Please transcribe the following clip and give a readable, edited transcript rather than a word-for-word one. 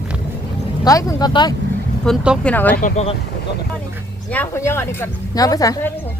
ต้อยขึ้นก่อนต้อยฝนตกพี่น้องเอ้ย ก่อนก่อนก่อน ยาวคนเยอะดีก่อน เงาไปใส่